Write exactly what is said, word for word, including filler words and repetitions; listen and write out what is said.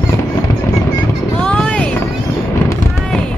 โอ้ย ใช่